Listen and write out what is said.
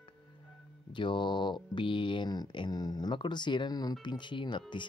Yo vi en no me acuerdo si era en un pinche noticia.